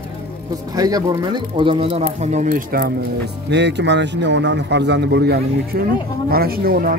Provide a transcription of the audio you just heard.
Biz qayerga bormaylik, odamlardan rahmatnoma eshitamiz. Negaki mana shunday onani farzandi bo'lganim uchun, mana shunday onani.